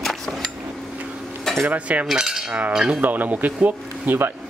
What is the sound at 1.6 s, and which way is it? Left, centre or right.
Speech, right.